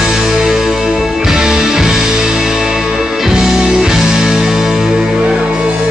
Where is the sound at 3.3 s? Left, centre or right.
Centre.